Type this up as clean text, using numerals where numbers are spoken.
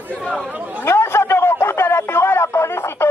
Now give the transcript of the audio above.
Nyonso tokokuta na bureau ya la polisi.